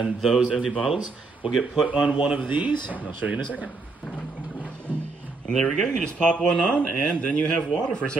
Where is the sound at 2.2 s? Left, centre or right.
Right.